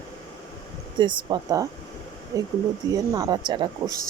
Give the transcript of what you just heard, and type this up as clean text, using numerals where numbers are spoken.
তেজপাতা এগুলো দিয়ে নাড়াচাড়া করছি।